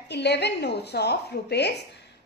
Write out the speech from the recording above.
11 notes of rupees.